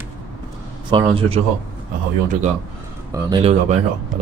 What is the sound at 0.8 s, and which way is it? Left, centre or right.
Speech, centre.